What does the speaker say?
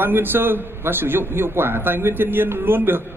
Nguyên sơ và sử dụng hiệu quả tài nguyên thiên nhiên luôn được.